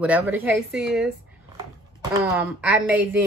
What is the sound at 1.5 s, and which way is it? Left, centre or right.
Speech, centre.